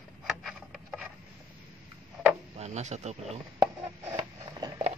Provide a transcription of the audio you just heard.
Panas atau belum? Ya.